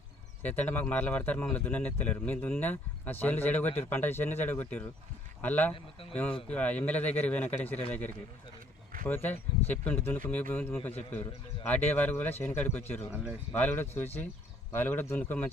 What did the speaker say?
చేస్తుంటే మాకు మరల పడతారు, మమ్మల్ని దున్ననెత్తలేరు. మేము దున్నా మా చేనులు జడగొట్టారు, పంట చేను జడగొట్టారు. మళ్ళా మేము ఎమ్మెల్యే దగ్గరికి పోయినా, కడేశ్వరి దగ్గరికి పోతే చెప్పిండు దున్నుకు మీ భూమి దున్నుకొని చెప్పారు. ఆర్డీఏ వారు కూడా చేను కాడికి వచ్చారు. వాళ్ళు కూడా చూసి వాళ్ళు కూడా దున్నుకోమని.